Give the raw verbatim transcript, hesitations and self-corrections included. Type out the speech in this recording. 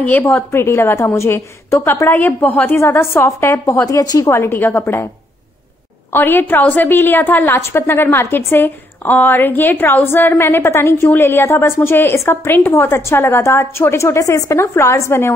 ये बहुत प्रीटी लगा था मुझे। तो कपड़ा ये बहुत ही ज्यादा सॉफ्ट है, बहुत ही अच्छी क्वालिटी का कपड़ा है। और ये ट्राउजर भी लिया था लाजपत नगर मार्केट से। और ये ट्राउजर मैंने पता नहीं क्यों ले लिया था, बस मुझे इसका प्रिंट बहुत अच्छा लगा था। छोटे छोटे से इस पे ना फ्लावर्स बने हुए।